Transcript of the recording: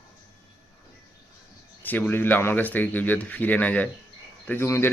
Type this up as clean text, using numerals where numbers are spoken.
সে বলেছিল আমার কাছ থেকে কেউ যাতে ফিরে না যায়। তো জমিদার।